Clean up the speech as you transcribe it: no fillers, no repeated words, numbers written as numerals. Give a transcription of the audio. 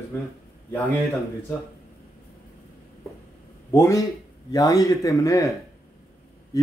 요즘에 양에 해당되죠. 몸이 양이기 때문에.